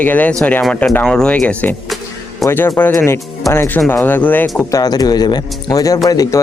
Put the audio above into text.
গেলে, সরি, আমারটা ডাউনলোড হয়ে গেছে। হয়ে যাওয়ার পরে নেট কানেকশন ভালো থাকলে খুব তাড়াতাড়ি হয়ে যাবে। হয়ে যাওয়ার পরে দেখতে।